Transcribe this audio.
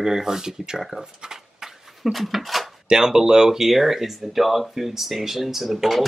Very hard to keep track of. Down below here is the dog food station. So the bowl.